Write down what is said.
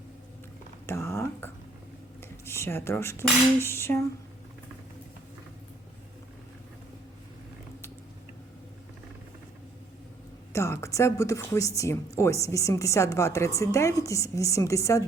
Так, ще трошки нижче. Так, це буде в хвості. Ось 82,39 і 82.